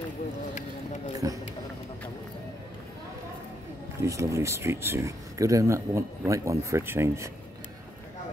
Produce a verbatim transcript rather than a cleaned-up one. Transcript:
These lovely streets here. Go down that one, right one for a change.